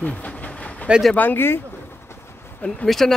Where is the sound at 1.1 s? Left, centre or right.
Left.